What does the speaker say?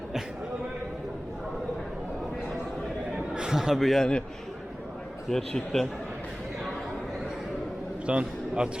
Abi yani gerçekten buradan artık.